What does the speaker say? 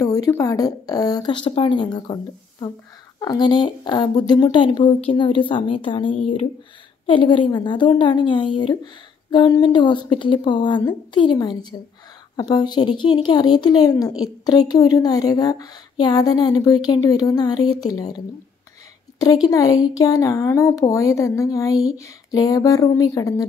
ഒരുപാട് കഷ്ടപ്പാട് ഞങ്ങൾക്കുണ്ട്. അപ്പം അങ്ങനെ ബുദ്ധിമുട്ട് അനുഭവിക്കുന്ന ഒരു സമയത്താണ് ഈ ഒരു ഡെലിവറി വന്നത്. അതുകൊണ്ടാണ് ഞാൻ ഈ ഒരു ഗവൺമെൻറ് ഹോസ്പിറ്റലിൽ പോകാമെന്ന് തീരുമാനിച്ചത്. അപ്പോൾ ശരിക്കും എനിക്കറിയത്തില്ലായിരുന്നു ഇത്രയ്ക്കും ഒരു നരക യാതന അനുഭവിക്കേണ്ടി വരുമെന്ന് അറിയത്തില്ലായിരുന്നു. ഇത്രയ്ക്ക് നരകിക്കാനാണോ പോയതെന്ന് ഞാൻ ഈ ലേബർ റൂമിൽ കിടന്ന്.